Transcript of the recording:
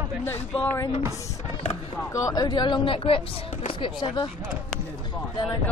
No bar ends. Got ODI long neck grips, best grips ever. Then I